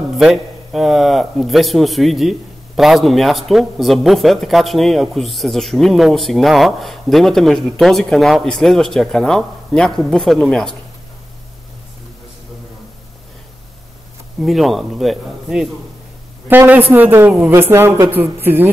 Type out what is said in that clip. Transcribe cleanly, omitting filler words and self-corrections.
Две синусоиди празно място за буфер, така че, нали, ако се зашуми много сигнала, да имате между този канал и следващия канал някакво буферно място. Милиона, добре. По-лесно е да обяснявам като в единични.